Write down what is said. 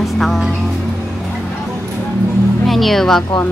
した。メニューはこん